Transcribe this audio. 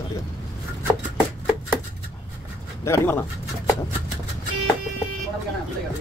Cutting मारना।